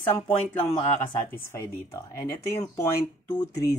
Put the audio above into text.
Isang point lang makakasatisfy dito. And ito yung point 2, 3,